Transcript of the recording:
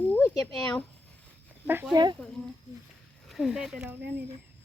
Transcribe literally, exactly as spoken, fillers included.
อุ้ยเจ็บแอว ไปเยอะ ได้แต่ดอกเนี้ยนี่ดิ